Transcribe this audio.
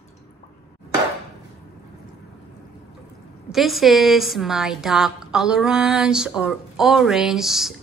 This is my duck à l'orange or orange.